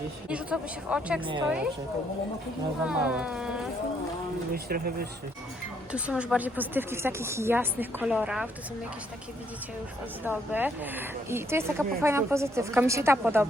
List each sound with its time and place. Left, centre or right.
0.3 s speech: centre
1.2 s a woman's voice: right
2.8 s speech: centre
4.5 s speech: right
5.9 s speech: centre
10.2 s speech: centre